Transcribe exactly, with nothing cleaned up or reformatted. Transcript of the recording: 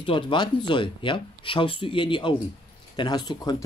Dort warten soll, ja, schaust du ihr in die Augen. Dann hast du Kontakt.